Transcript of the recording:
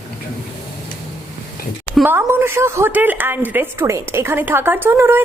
মা Manasa hotel and restaurant, এখানে থাকার জন্য রয়েছে।